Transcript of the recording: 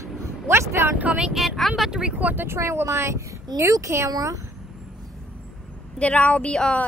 Westbound coming, and I'm about to record the train with my new camera that I'll be